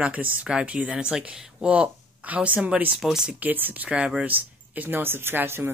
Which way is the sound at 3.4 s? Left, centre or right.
Right.